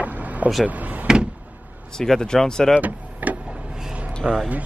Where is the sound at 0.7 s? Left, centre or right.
Right.